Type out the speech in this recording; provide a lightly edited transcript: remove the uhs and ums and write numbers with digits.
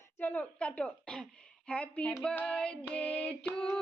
চলো কাটো। Happy birthday to.